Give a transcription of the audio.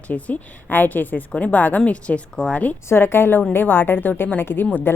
చేసి యాడ్ చేసేసుకొని బాగా మిక్స్ చేసుకోవాలి. సొరకాయలో ఉండే వాటర్ తోటే మనకి ఇది ముద్ద.